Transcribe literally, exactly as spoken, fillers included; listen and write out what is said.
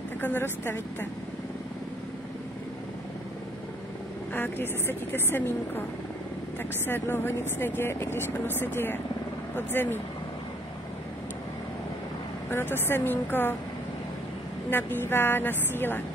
Tak on roste, vidíte. A když zasadíte semínko, tak se dlouho nic neděje, i když ono se děje pod zemí. Ono to semínko nabývá na síle.